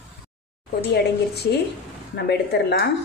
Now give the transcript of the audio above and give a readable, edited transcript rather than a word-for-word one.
கொதி அடங்கிருச்சு, நம்ம எடுத்துடலாம்.